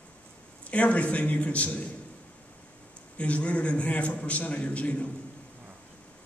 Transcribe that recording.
Everything you can see is rooted in 0.5% of your genome.